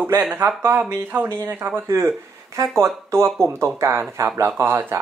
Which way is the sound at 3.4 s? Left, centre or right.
Right.